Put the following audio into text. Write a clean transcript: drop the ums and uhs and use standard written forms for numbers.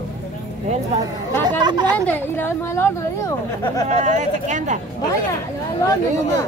Va a caer un duende y le vamos al horno, le digo. Vaya, le va al horno, mamá.